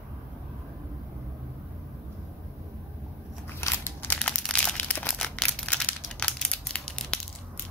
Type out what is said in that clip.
(no speech)